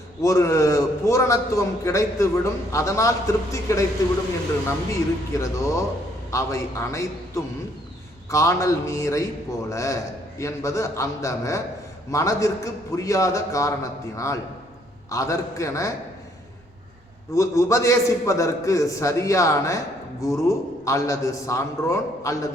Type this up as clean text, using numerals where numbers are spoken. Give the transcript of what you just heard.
ஒரு பூரணத்துவம் கிடைத்துவிடும், அதனால் திருப்தி கிடைத்துவிடும் என்று நம்பி இருக்கிறதோ அவை அனைத்தும் காணல் நீரை போல என்பது அந்த மனதிற்கு புரியாத காரணத்தினால் அதற்கென உபதேசிப்பதற்கு சரியான குரு அல்லது சான்றோன் அல்லது.